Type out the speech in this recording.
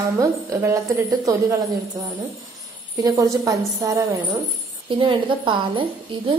വെള്ളത്തിലിട്ട് തൊലി കളഞ്ഞെടുത്തതാണ്. പിന്നെ കുറച്ച് പഞ്ചസാര വേണം. പിന്നെ വേണ്ടത് പാല്. ഇത്